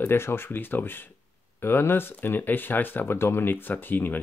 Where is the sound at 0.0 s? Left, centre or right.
Left.